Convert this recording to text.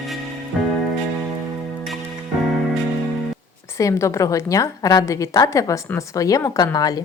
Всім доброго дня! Рада вітати вас на своєму каналі.